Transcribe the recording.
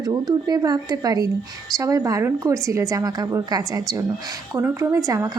রোদ উঠবে ভাবতে পারিনি। সবাই বারণ করছিল জামা কাপড় কাচার জন্য। কোনো ক্রমে জামা।